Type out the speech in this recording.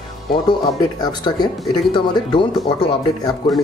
Auto update অ্যাপসটাকে, এটা কিন্তু আমাদের don't auto update app করে।